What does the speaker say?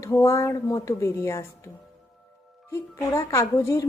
ধোঁয়ার মতো বেরিয়ে আসত, ঠিক পোড়া কাগজের।